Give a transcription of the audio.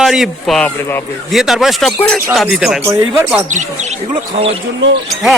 আরে বাপরে বাপরে, দিয়ে তারপরে স্টপ করে তা দিতে লাগবে। এইবার বাদ দিতে হবে। এগুলো খাওয়ার জন্য। হ্যাঁ।